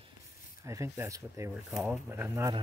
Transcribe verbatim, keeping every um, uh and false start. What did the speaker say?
I think that's what they were called, but I'm not.